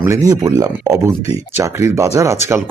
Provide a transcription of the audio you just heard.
সামলে নিয়ে বললাম, অবন্তী, চাকরির বাজার আজকাল।